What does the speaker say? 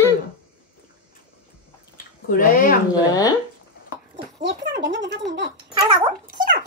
그래, 안 그래? 얘 투자는 몇 년 전 사진인데 다르다고? 키가.